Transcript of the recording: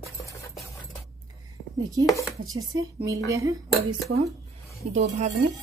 देखिए अच्छे से मिल गया है। अब इसको हम दो भाग में